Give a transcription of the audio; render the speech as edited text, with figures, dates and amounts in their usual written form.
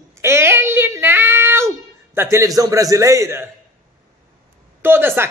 Ele não! Da televisão brasileira. Toda essa